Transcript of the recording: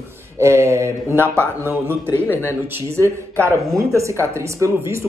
No trailer, né, no teaser, cara, muita cicatriz, pelo visto.